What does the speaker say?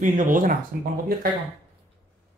Pin cho bố xem nào, xem con có biết cách không.